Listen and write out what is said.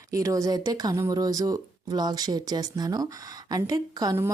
ఈరోజైతే కనుమ రోజు vlog share చేస్తున్నాను. అంటే కనుమ.